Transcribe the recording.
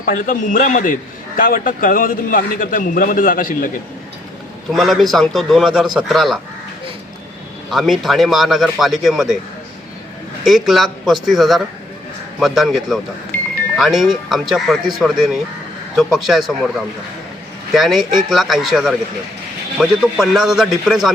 पाहिलं तर मुंब्रामध्ये काय वाटतं, कळव्यामध्ये तुम्ही मागणी करताय, मुंब्रामध्ये जागा शिल्लक आहे? तुम्हाला मी सांगतो, 2017ला आम्ही ठाणे महानगरपालिकेमध्ये 1,35,000 मतदान घेतलं होतं आणि आमच्या प्रतिस्पर्धीने जो पक्ष आहे समोरचा आमचा, त्याने 1,80,000 घेतले होते. म्हणजे तो 50,000 डिफरन्स.